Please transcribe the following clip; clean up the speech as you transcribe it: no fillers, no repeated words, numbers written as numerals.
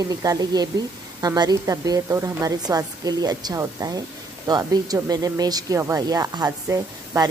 निकाले, ये भी हमारी तबीयत और हमारे स्वास्थ्य के लिए अच्छा होता है। तो अभी जो मैंने मैश किया हुआ या हाथ से बारीक।